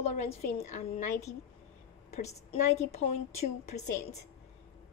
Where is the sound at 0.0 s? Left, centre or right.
Left.